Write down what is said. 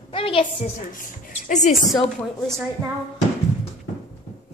Let me get scissors. This is so pointless right now.